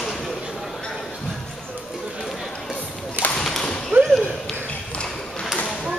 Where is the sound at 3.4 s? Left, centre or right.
Centre.